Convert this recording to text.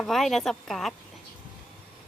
Bay, nasapkat.